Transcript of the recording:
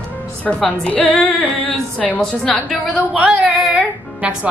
Just for funsies. I almost just knocked over the water. Next one.